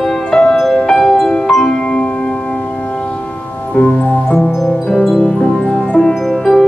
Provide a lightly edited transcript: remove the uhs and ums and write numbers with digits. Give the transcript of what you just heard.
(no speech)